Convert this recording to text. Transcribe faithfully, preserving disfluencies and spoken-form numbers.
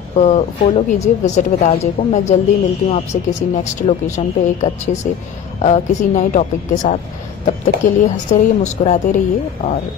Follow कीजिए visit with RJ को। मैं जल्दी मिलती हूँ आपसे किसी नेक्स्ट लोकेशन पे एक अच्छे से आ, किसी नए टॉपिक के साथ। तब तक के लिए हंसते रहिए, मुस्कुराते रहिए और।